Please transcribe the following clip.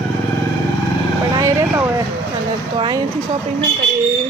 પણ અહીંયા રહેતા હોય અને તો અહીંયાથી શોપિંગ ન કરી.